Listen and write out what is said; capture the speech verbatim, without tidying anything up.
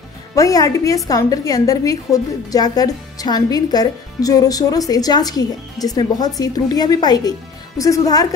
वहीं R T P S counter के अंदर भी खुद जाकर छानबीन कर जोरों शोरों से जांच की है, जिसमें बहुत सी त्रुटियां भी पाई गई। उसे सुधार।